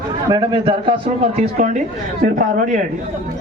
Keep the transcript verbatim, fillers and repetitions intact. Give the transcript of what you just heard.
Madam, మీ దరఖాస్తులు మరి తీసుకోండి, మీరు ఫార్వర్డ్ చేయండి.